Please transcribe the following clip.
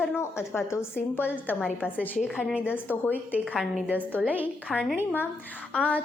અથવા તો સિમ્પલ તમારી પાસે જે ખાંડણી દસ્તો હોય તે ખાંડણી દસ્તો લઈ ખાંડણીમાં આ.